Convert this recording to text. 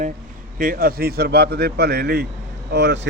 کہ اسیں سربت دے بھلے لئی اور۔